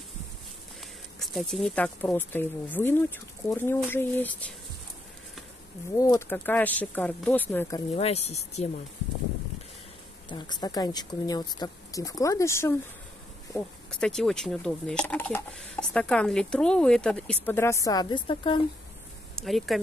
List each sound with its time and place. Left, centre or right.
1.2 s speech: centre
5.9 s speech: centre
7.9 s speech: left
10.2 s speech: centre
19.3 s speech: centre